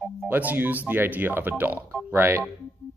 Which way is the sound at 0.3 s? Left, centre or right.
Right.